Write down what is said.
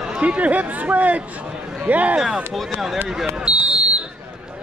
Keep your hips switched. Yes. Pull it down, pull it down. There you go.